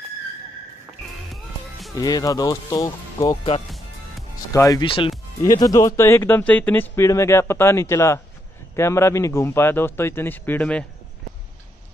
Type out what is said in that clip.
ये था दोस्तों कोका स्काई विसल। ये तो दोस्तों एकदम से इतनी स्पीड में गया, पता नहीं चला, कैमरा भी नहीं घूम पाया दोस्तों इतनी स्पीड में।